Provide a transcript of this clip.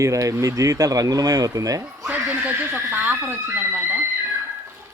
మీ జీవితాలు రంగులమయం అవుతుంది. సో దీనికి వచ్చేసి ఒక ఆఫర్ వచ్చిందనమాట.